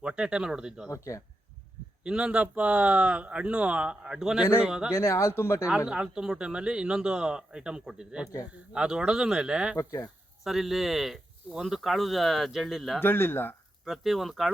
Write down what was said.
ಹೊಟ್ಟೆ ಟೈಮಲ್ಲಿ ಹೊಡೆದಿದ್ದು ಅದು. ಇನ್ನೊಂದಪ್ಪ ಹಣ್ಣು ಅಡ್ಗೊನೆ ಬೀಳುವಾಗ ಗೆನೆ ಹಾಲು ತುಂಬ ಟೈಮ್. ಹಾಲು ತುಂಬೋ ಟೈಮಲ್ಲಿ ಇನ್ನೊಂದು ಐಟಮ್ ಕೊಟ್ಟಿದ್ರಿ. ಅದು ಹೊಡೆದ ಮೇಲೆ ಸರ್, ಇಲ್ಲಿ ಒಂದು ಕಾಳು ಜಳ್ಳಿಲ್ಲ. ಜಳ್ಳಿಲ್ಲ. ಪ್ರತಿ ಒಂದು ಕಾಳು.